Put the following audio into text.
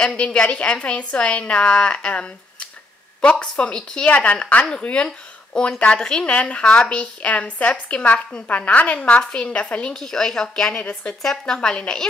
Den werde ich einfach in so einer Box vom Ikea dann anrühren. Und da drinnen habe ich selbstgemachten Bananenmuffin. Da verlinke ich euch auch gerne das Rezept nochmal in der